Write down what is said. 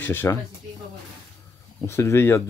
Chacha. On s'est levé il y a